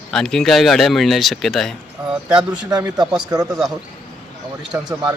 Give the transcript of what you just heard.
आणखीन काय गाड्या मिळण्याची शक्यता आहे? त्या दृष्टीने आम्ही तपास करतच आहोत. वरिष्ठांचं मार्ग.